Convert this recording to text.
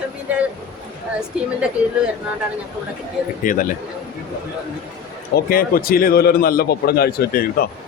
സ്കീമിന്റെ കീഴിൽ വരുന്നതുകൊണ്ടാണ് ഞങ്ങൾക്ക് ഇവിടെ കിട്ടിയത്. കിട്ടിയതല്ലേ? ഓക്കെ, കൊച്ചിയിൽ ഇതുപോലെ ഒരു നല്ല പപ്പടം കാഴ്ച പറ്റിയ കേട്ടോ.